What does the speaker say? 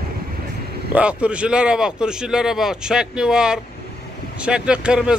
Bak turşulara bak, turşulara bak. Çekni var. Çekni kırmızı.